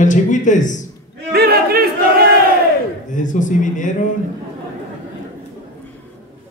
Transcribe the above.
Chalchihuites. ¡Viva Cristo Rey! De eso sí vinieron.